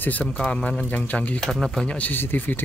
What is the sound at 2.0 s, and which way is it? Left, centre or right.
Speech, left.